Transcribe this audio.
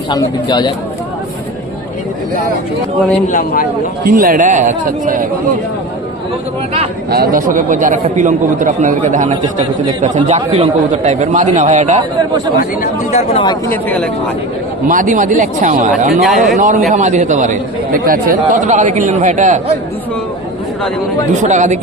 সামনের দিক যাওয়া যাক। কিনলা এটা? আচ্ছা আচ্ছা। দর্শকের পর যার একটা পিলং কবুতর আপনাদেরকে দেখানোর চেষ্টা করছি, দেখতে পাচ্ছেন জাক পিলং কবুতর টাইপের। মাদিনা ভাই এটা? মাদি মাদি লাগছে আমার, নরমুখা মাদি হতে পারে। দেখতে পাচ্ছেন। কত টাকা দিয়ে কিনলেন ভাই এটা? 200 টাকা দিয়ে।